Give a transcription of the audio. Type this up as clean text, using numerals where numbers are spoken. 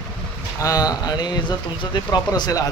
आणि जर तुमचं ते प्रॉपर असेल.